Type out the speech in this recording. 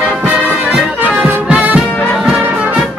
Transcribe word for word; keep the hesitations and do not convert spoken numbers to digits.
(no speech)